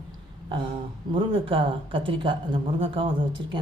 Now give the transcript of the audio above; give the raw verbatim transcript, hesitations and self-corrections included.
முருங்கைக்காய், கத்திரிக்காய், அந்த முருங்கைக்காவும் அதை வச்சுருக்கேன்.